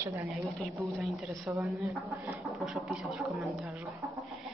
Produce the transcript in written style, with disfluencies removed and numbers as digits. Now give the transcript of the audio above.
Sprzedania. Jakby ktoś był zainteresowany, proszę pisać w komentarzu.